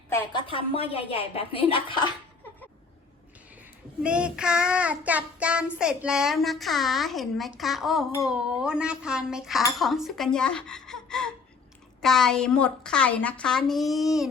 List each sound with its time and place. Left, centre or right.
0.1 s a woman's voice: centre
4.0 s child singing: centre